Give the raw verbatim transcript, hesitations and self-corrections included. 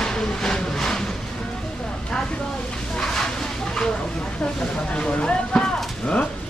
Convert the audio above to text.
어?